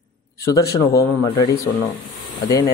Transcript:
சுதர்சன ஹோமம் ஆல்ரெடி சொன்னோம். அதே.